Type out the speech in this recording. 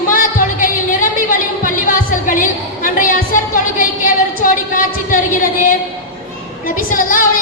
ஜும்ஆ தொழுகையில் நிரம்பி வழியும் பள்ளிவாசல்களில் அன்றைய அசர் தொழுகைக்கே வெறிச்சோடி காட்சி தருகிறது. நபி ஸல்லல்லாஹு அலைஹி.